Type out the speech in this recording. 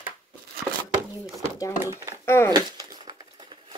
He was Downy.